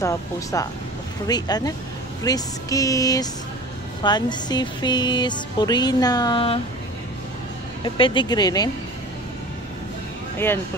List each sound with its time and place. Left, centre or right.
0.0 s speech: centre
7.8 s speech: centre